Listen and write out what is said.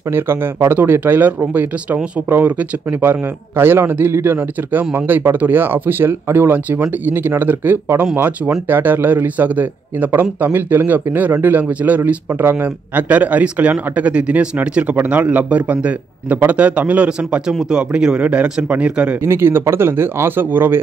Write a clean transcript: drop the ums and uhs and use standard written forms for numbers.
பண்ணியிருக்காங்க. படத்துடைய ட்ரைலர் ரொம்ப இன்ட்ரெஸ்டாகவும் சூப்பராகவும் இருக்கு, செக் பண்ணி பாருங்க. கயலானதி லீடர் நடிச்சிருக்க மங்கை படத்துடைய official audio launch event இன்னைக்கு நடந்திருக்கு. படம் மார்ச் 1 தியேட்டர்ல ரிலீஸ் ஆகுது. இந்த படம் தமிழ், தெலுங்கு அப்படின்னு ரெண்டு லாங்குவேஜ்ல ரிலீஸ் பண்றாங்க. ஆக்டர் ஹரிஷ் கல்யாண், அட்டகத்தி தினேஷ் நடிச்சிருக்க படம் தான் லப்பர் பந்து. இந்த படத்தை தமிழரசன் பச்சைமுத்து அப்படிங்கிற ஒரு டைரக்ஷன் பண்ணியிருக்காரு. இன்னைக்கு இந்த படத்துல இருந்து ஆசை உறவே.